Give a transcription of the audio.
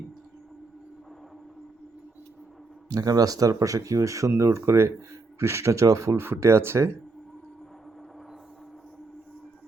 এখানে রাস্তার পাশে কি সুন্দর করে কৃষ্ণচূড়া ফুল ফুটে আছে।